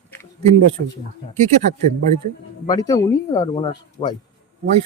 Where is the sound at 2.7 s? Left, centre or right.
Centre.